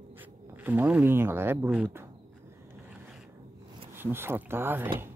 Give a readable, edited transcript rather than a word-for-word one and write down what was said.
Tá tomando linha, galera. É bruto. Se não soltar, velho.